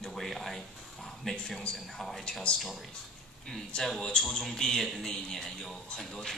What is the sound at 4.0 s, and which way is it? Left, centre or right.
A man's voice, centre.